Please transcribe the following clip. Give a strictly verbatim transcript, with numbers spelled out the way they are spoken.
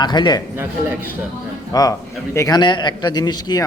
না খাইলে? না খেলে এক্সট্রা, হ্যাঁ। হ্যাঁ, এখানে একটা জিনিস কি।